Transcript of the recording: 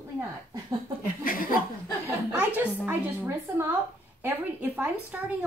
Not. I just rinse them out. If I'm starting a